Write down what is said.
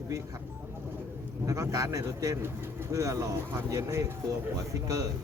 วิครับ แล้วก็ก๊าซไนโตรเจน เพื่อหล่อความเย็นให้ตัวหัว seeker.